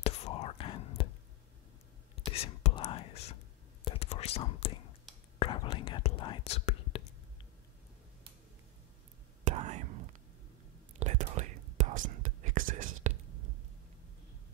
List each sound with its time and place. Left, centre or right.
0.0 s whispering: left
2.1 s whispering: left
9.4 s whispering: right